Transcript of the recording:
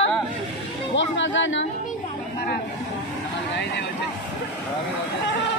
Bukas maga na.